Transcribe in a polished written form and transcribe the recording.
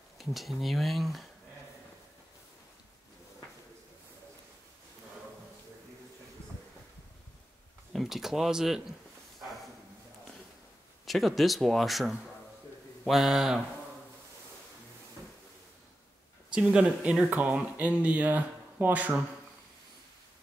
Continuing. Empty closet. Check out this washroom. Wow. It's even got an intercom in the washroom.